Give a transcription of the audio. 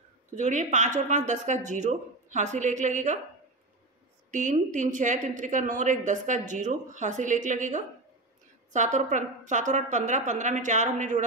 तो जोड़िए 5 और 5 10 का 0, हासिल 1 लगेगा। 3 3 6, 3 3 का 9 और 1 10 का 0, हासिल 1 लगेगा। 7 और 8 15, 15 में 4 हमने जोड़ा।